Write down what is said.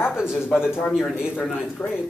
Happens is by the time you're in 8th or 9th grade,